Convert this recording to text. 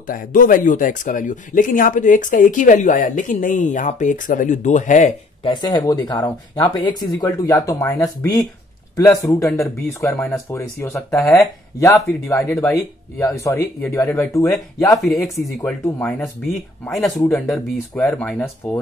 होता है, दो वैल्यू होता है x का वैल्यू। लेकिन यहाँ पे तो x का एक ही वैल्यू आया, लेकिन नहीं, यहाँ पे x का वैल्यू दो है। कैसे है वो दिखा रहा हूं। यहाँ पे x is equal to या तो minus b plus root under b square minus 4ac हो सकता है, या फिर डिवाइडेड बाई, या सॉरी ये डिवाइडेड बाई 2 है, या फिर x is equal to minus b minus root under b square minus 4।